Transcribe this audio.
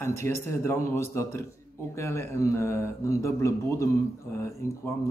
En het geestige eraan was dat er ook eigenlijk een dubbele bodem in kwam.